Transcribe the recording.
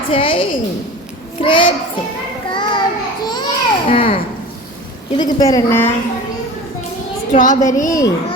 Grapes. இதுக்கு பேர் என்ன? ஸ்ட்ராபெரி.